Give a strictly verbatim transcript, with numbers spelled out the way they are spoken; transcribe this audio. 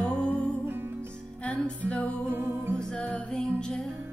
And flows of angels.